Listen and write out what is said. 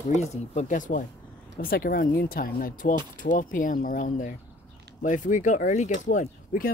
Breezy. But guess what? It was like around noontime, like 12 p.m. around there. But if we go early, guess what? We can.